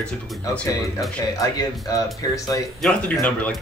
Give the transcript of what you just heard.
Typically. Okay. I give Parasite. You don't have to do number. Like.